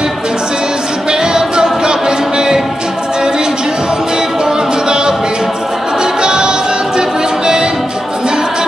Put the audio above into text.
Difference is the band broke up in May, and in June we formed without me. But they got a different name, a new.